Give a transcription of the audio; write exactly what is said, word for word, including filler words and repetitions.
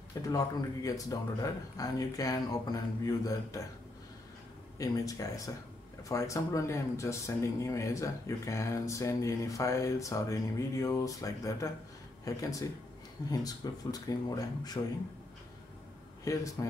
It will automatically gets downloaded and you can open and view that image, guys. For example, only I'm just sending image. You can send any files or any videos like that. You can see in full screen mode I'm showing. Here is my